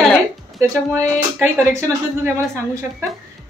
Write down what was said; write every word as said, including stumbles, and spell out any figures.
आहे, त्याच्यामुळे काही करेक्शन असेल तर तुम्ही आम्हाला सांगू शकता.